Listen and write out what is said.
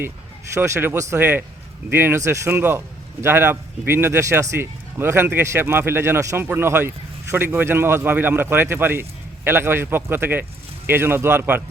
সরাসরি উপস্থিত হয়ে দিনের নুসে শুনব। যারা ভিন্ন দেশে আছি, আমরা ওখান থেকে সে মাহফিলটা যেন সম্পূর্ণ হয়, সঠিকভাবে যেন হজ মাহফিল আমরা করাইতে পারি, এলাকাবাসীর পক্ষ থেকে এই জন্য দোয়ার প্রার্থী।